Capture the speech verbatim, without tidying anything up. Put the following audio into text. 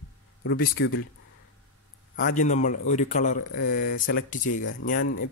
Rubik's ക്യൂബിൽ ആദ്യം നമ്മൾ ഒരു കളർ സെലക്ട് ചെയ്യുക. ഞാൻ.